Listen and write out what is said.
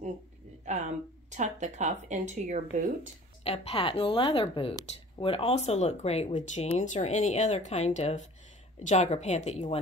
Tuck the cuff into your boot. A patent leather boot would also look great with jeans or any other kind of jogger pant that you want.